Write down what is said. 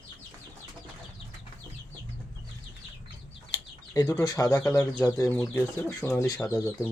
এই দুটো সাদা কালারের জাতের মুরগি আছে বা সোনালি সাদা জাতের।